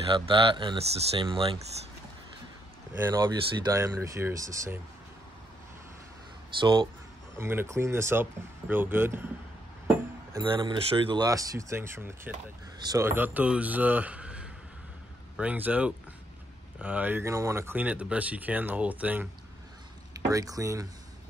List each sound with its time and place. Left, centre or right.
0.1 s speech: centre
2.9 s speech: centre
6.6 s speech: centre
10.3 s speech: centre